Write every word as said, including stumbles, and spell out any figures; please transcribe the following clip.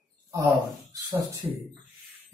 और षष्ठी।